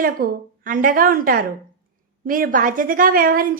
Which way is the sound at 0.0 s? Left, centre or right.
Right.